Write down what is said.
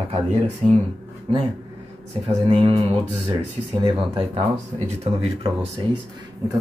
Cadeira, sem, né? Sem fazer nenhum outro exercício, sem levantar e tal, editando vídeo pra vocês. Então.